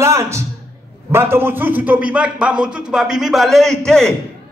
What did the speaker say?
Lunch, bato mosusu tobimaki, bamosusu babimi balei te.